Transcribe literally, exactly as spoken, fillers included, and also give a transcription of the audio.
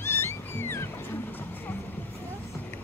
(no speech)